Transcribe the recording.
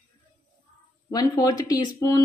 1/4 teaspoon.